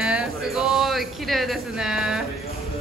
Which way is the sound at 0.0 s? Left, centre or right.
Centre.